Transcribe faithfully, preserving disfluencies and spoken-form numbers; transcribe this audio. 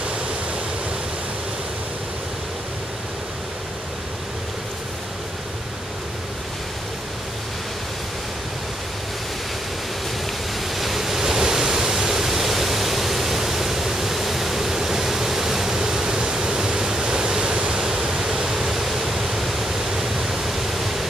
(no speech)